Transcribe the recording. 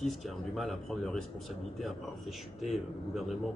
Qui ont du mal à prendre leurs responsabilités après avoir fait chuter le gouvernement.